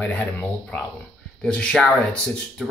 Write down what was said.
Might have had a mold problem. There's a shower that sits